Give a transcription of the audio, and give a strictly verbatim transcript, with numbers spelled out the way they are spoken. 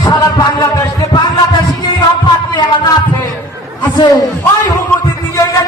সারা বাংলাদেশ বাংলাদেশে এই রকম পাত্রী এখন আছে। আছে। ওই হুমুদি দিয়ে।